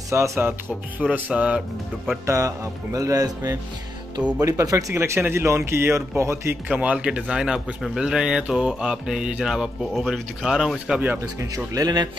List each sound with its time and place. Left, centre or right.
0.1 s speech: right
0.4 s speech: right
1.3 s speech: centre
2.2 s speech: right
4.4 s speech: right
4.9 s speech: right
6.7 s speech: centre
11.3 s speech: right